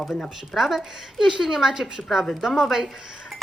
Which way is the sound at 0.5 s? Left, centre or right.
Centre.